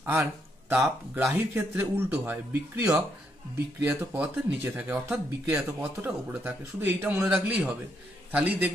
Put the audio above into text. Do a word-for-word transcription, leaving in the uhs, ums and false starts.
আর তাপগ্রাহীর ক্ষেত্রে উল্টো হয়, বিক্রিয়ক বিক্রিয়াত পদার্থের নিচে থাকে, অর্থাৎ বিক্রিয়াত পদার্থটা উপরে থাকে। শুধু এইটা মনে রাখলেই হবে, তাহলেই।